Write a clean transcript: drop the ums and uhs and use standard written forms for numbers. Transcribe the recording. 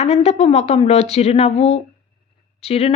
ఆనందపు ముఖంలో చిరునవ్వు.